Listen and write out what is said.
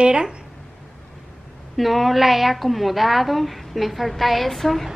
No la he acomodado, me falta eso.